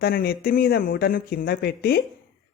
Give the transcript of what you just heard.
తన నెత్తి మీద మూటను కింద పెట్టి.